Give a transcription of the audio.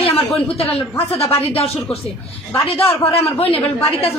আমার বোন পুতের ফাঁসাদা বাড়ি দেওয়া শুরু করছে। বাড়ি দেওয়ার পরে আমার বোন এবার বাড়িতে।